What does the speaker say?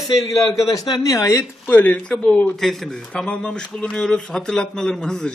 Sevgili arkadaşlar, nihayet böylelikle bu testimizi tamamlamış bulunuyoruz. Hatırlatmalarımı hızlıca